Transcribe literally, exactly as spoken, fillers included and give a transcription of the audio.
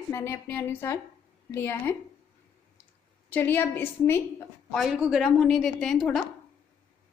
मैंने अपने अनुसार लिया है। चलिए अब इसमें ऑयल को गर्म होने देते हैं थोड़ा।